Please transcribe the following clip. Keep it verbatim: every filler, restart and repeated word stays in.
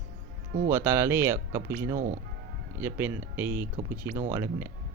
อู้อัตราเล่คาปูชิโน่ จะเป็นไอคาปูชิโน่อะไรพวกเนี้ย